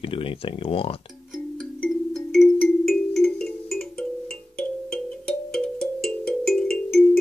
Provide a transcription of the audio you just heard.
Can do anything you want.